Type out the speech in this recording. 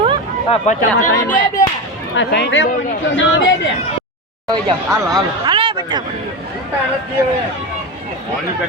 હા, 50માં ત્રણ. આ ત્રણ. હાલો હાલો. હાલો બચ્ચા.